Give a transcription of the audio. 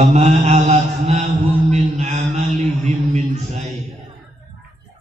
Ma alatnahum min amalihim min syai'.